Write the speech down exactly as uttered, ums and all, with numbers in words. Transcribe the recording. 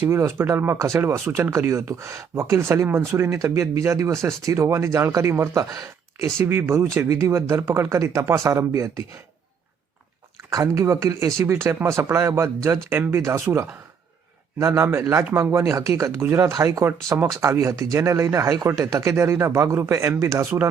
Civil હોસ્પિટલમાં ખસેડવા સૂચન કર્યું હતું. વકીલ સલીમ મંસૂરીની તબિયત બીજા દિવસે સ્થિર હોવાની જાણકારી મળતા એસીબી ભરૂચે વિધિવત ધરપકડ કરી તપાસ આરંભી હતી. ખાનગી વકીલ એસીબી ટ્રેપમાં સપડાયા બાદ જજ એમ બી ધાસુરા ના નામે લાંચ માંગવાની હકીકત ગુજરાત હાઈકોર્ટ સમક્ષ આવી હતી, જેને લઈને હાઈકોર્ટે તકેદારીના ભાગરૂપે એમ બી ધાસુરા.